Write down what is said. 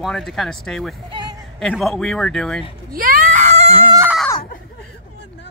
Wanted to kind of stay with in what we were doing. Yeah!